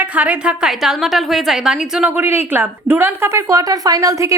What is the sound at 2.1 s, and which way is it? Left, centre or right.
A woman's voice, right.